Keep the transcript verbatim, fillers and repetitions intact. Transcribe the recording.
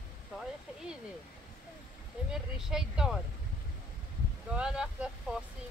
تاریخ اینه. این ریشه داره. داره وقت فاسی.